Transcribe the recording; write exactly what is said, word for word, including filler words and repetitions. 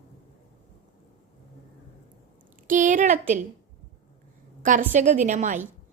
കേരളത്തിൽ കർഷക ദിനമായി.